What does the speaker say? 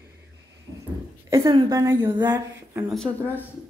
Estas nos van a ayudar a nosotros.